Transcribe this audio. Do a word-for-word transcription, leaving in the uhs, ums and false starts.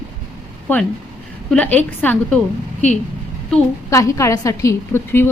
पण तुला एक सांगतो की तू काही काळासाठी पृथ्वीवर.